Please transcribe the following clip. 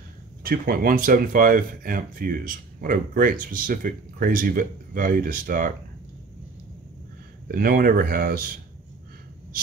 2.175 amp fuse. What a great specific crazy value to stock that no one ever has.